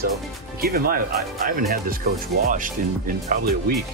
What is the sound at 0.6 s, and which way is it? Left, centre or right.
Speech, right.